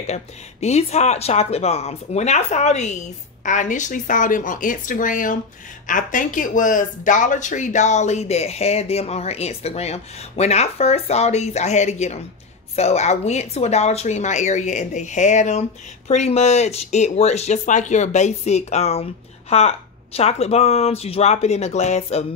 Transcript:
These hot chocolate bombs. When I saw these, I initially saw them on Instagram. I think it was Dollar Tree Dolly that had them on her Instagram. When I first saw these, I had to get them. So I went to a Dollar Tree in my area and they had them. Pretty much it works just like your basic hot chocolate bombs. You drop it in a glass of